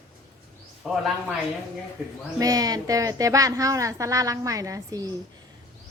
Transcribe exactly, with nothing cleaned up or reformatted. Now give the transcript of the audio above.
เพราะว่าล้างใหม่ยังยังขึ้นมา แม่นแต่แต่บ้านเฮานะศาลาหลังใหม่นะสิ